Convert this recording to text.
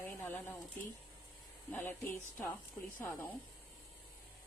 நல்லெண்ணெய் ஊற்றி நல்லா டேஸ்ட்டாக புளி சாதம்.